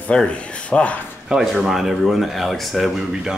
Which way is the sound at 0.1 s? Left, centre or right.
Centre.